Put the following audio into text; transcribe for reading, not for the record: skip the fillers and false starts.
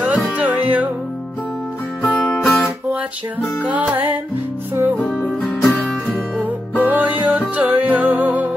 Do you what you're going through? You do you.